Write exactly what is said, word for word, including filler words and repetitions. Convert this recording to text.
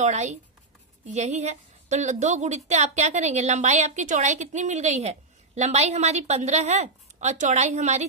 चौड़ाई यही है। तो दो गुणित आप क्या करेंगे, लंबाई आपकी चौड़ाई कितनी मिल गई है, लंबाई हमारी पंद्रह है और चौड़ाई हमारी।